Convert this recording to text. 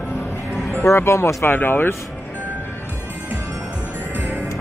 We're up almost $5.